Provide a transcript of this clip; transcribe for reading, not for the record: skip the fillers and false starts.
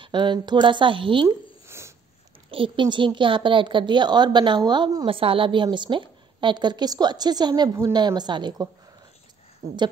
थोड़ा सा हींग, एक पिंच हींग यहाँ पर ऐड कर दिया और बना हुआ मसाला भी हम इसमें ऐड करके इसको अच्छे से हमें भूनना है मसाले को। जब